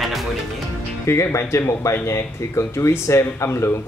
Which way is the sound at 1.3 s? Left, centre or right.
Left.